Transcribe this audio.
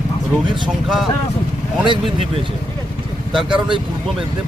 রোগীর সংখ্যা অনেক বৃদ্ধি পেয়েছে। তার কারণে এই পূর্ব মেদিনীপুর।